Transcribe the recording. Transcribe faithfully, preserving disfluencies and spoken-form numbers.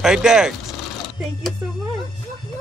Hey, Dex. Thank you so much.